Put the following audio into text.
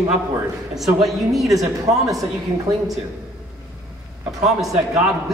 Upward. And so what you need is a promise that you can cling to. A promise that God